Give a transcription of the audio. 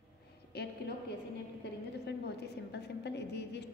8 kilo कैसे net करेंगे। तो फ्रेंड बहुत ही simple simple easy easy.